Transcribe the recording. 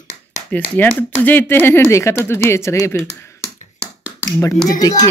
Tasty यार। तो तुझे इतने देखा तो तुझे अच्छा लगे फिर, बट मुझे देख के।